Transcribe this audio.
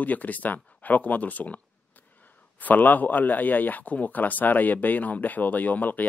Iyo kristaan waxba kuma dul sugna. Faallaahu alle ayaa yaxkumu kala saaraya baynahum dhexdooda yowma.